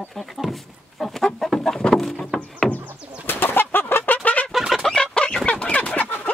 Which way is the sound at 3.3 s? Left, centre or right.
Left.